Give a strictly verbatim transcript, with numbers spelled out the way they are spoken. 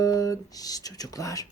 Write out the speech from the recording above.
Şşş, çocuklar.